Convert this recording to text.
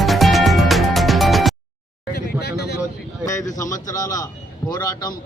పట్టణంలో 5 సంవత్సరాల పోరాటం.